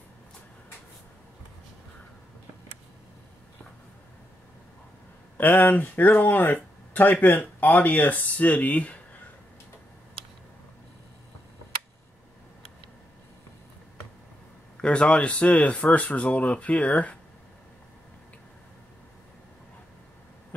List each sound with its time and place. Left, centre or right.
5.4 s speech: left
14.8 s speech: centre